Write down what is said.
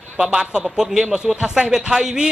ព្រះបាទសុពពុទ្ធងាកមកសួរថា សេះវាថៃវា?